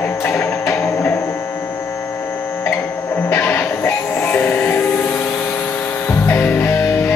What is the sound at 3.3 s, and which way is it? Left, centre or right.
Music, left.